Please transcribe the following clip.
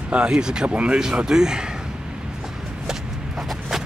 Here's a couple of moves I do.